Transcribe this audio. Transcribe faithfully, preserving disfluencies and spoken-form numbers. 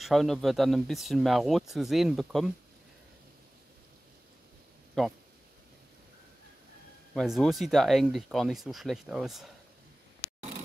Schauen, ob wir dann ein bisschen mehr Rot zu sehen bekommen. Ja. Weil so sieht er eigentlich gar nicht so schlecht aus.